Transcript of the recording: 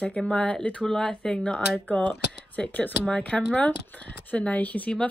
Taking my little light thing that I've got, so it clips on my camera, so now you can see my